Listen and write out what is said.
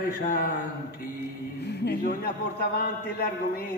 Ai santi. Bisogna portare avanti l'argomento.